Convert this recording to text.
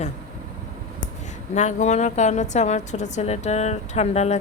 না ঘুমানোর কারণ হচ্ছে আমার ছোটো ছেলেটার ঠান্ডা।